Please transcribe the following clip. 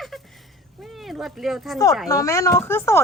แม่รวดเร็วทันใจ สดเนาะแม่เนาะคือสด